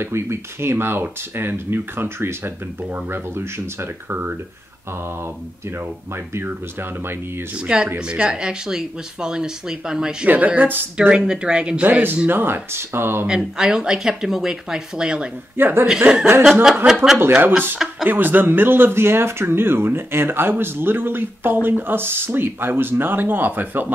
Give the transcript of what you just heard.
Like we came out and new countries had been born, revolutions had occurred. You know, my beard was down to my knees. It was pretty amazing. Scott actually was falling asleep on my shoulder during the dragon chase. That is not... And I kept him awake by flailing. Yeah, that is not hyperbole. It was the middle of the afternoon, and I was literally falling asleep. I was nodding off. I felt